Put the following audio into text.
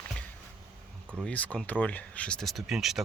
Круїз-контроль, шестиступінчата.